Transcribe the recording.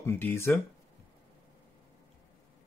Diese.